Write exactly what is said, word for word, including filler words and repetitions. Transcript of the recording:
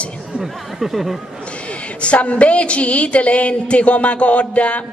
S'ambeci ite lenti come codda.